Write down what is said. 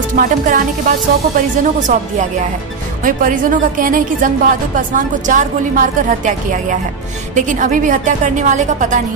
Postmortem कराने के बाद शव को परिजनों को सौंप दिया गया है। वहीं परिजनों का कहना है कि जंग बहादुर पासवान को 4 गोली मारकर हत्या किया गया है, लेकिन अभी भी हत्या करने वाले का पता नहीं।